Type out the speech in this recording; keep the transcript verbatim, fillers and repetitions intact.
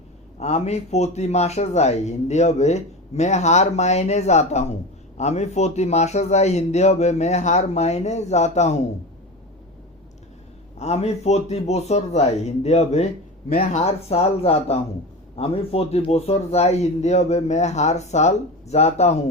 আমি প্রতি মাসে যাই, হিন্দি হবে मैं हर महीने जाता हूँ। আমি প্রতি মাসে যাই, হিন্দি হবে मैं हर महीने जाता हूँ। আমি প্রতি বছর যাই, হিন্দি হবে मैं हर साल जाता हूँ। আমি প্রতি বছর যাই, হিন্দি হবে मैं हर साल जाता हूँ।